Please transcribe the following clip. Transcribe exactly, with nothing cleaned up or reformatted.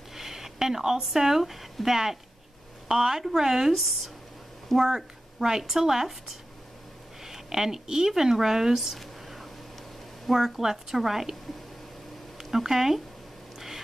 And also that odd rows work right to left and even rows work left to right. Okay?